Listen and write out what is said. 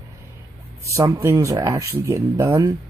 Some things are actually getting done.